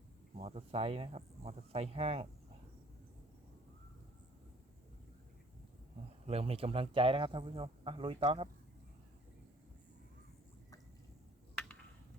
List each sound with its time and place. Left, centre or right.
0.3 s a man's voice: right
6.2 s a man's voice: right